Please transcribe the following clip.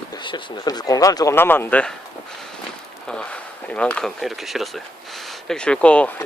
실었습니다. 근데 공간은 조금 남았는데 이만큼 이렇게 실었어요. 이렇게 싣고.